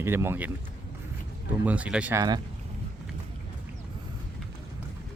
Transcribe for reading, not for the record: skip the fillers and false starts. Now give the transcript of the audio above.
ก็จะมองเห็น ตัวเมืองศรีราชานะ